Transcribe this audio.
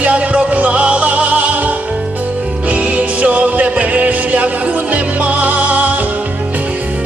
Шлях проклала, іншого в тебе шляху нема.